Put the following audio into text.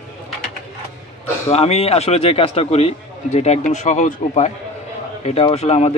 তো আমি আসলে যে কাজটা করি, যেটা একদম সহজ উপায়, এটা আসলে আমাদের।